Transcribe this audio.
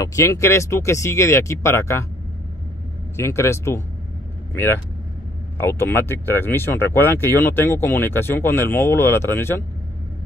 ¿Quién crees tú que sigue de aquí para acá? ¿Quién crees tú? Mira, Automatic Transmission. ¿Recuerdan que yo no tengo comunicación con el módulo de la transmisión?